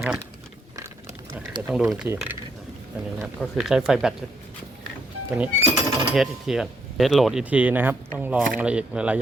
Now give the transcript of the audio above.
ครับ อ่ะเดี๋ยวต้องดูอีกที อันนี้นะครับก็คือใช้ไฟแบต ตัวนี้ต้อง test อีกทีก่อน test load อีกทีนะครับ ต้องลองอะไรอีกหลายๆ